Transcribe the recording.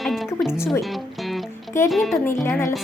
അടിക്ക് പിടിച്ചു പോയി. കരിഞ്ഞിട്ടൊന്നുമില്ല, നല്ല.